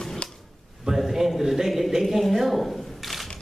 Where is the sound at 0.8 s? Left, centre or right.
Centre.